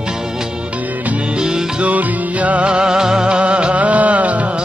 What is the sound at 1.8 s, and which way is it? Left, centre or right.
Music, right.